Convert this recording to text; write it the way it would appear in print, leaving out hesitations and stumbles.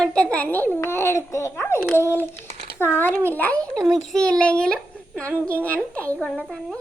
തന്നെ ഇങ്ങനെ എടുത്തേക്കാം. ഇല്ലെങ്കിൽ സാരമില്ല, മിക്സി ഇല്ലെങ്കിലും നമുക്കിങ്ങനെ കൈ കൊണ്ട് തന്നെ.